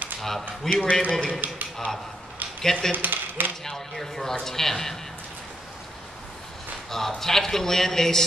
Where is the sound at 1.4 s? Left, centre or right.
Right.